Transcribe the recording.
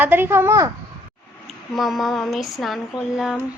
তাড়াতাড়ি খাও মা। মাম্মা আমি স্নান করলাম।